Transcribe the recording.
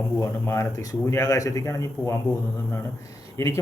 പോവാണ്, മാനത്തേക്ക്, ശൂന്യാകാശത്തേക്കാണ് ഇനി പോകാൻ പോകുന്നതെന്നാണ് എനിക്ക്.